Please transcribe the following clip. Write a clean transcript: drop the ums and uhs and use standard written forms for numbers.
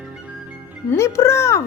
Неправда.